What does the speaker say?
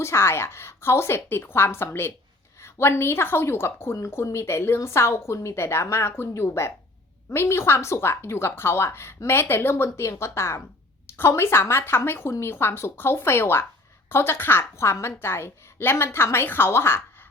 ผู้ชายอ่ะเขาเสพติดความสำเร็จ วันนี้ถ้าเขาอยู่กับคุณ คุณมีแต่เรื่องเศร้า คุณมีแต่ดราม่าคุณอยู่แบบ ไม่มีความสุขอะอยู่กับเขาอะแม้แต่เรื่องบนเตียงก็ตาม เขาไม่สามารถทำให้คุณมีความสุขเขา fail อะเขาจะขาดความมั่นใจ และมันทำให้เขาอะค่ะ